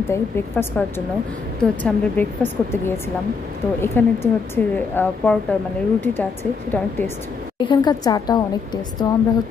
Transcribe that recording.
দেয় ব্রেকফাস্ট করার জন্য। তো হচ্ছে আমরা ব্রেকফাস্ট করতে গিয়েছিলাম। তো এখানে যে হচ্ছে পরোটা মানে রুটিটা আছে সেটা অনেক টেস্ট, এখানকার চাটা অনেক টেস্ট। তো আমরা।